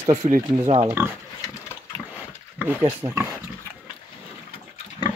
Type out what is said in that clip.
A fülét, mint az állat. Ők esznek.